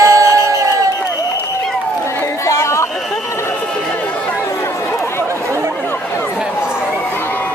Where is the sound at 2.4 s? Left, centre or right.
Left.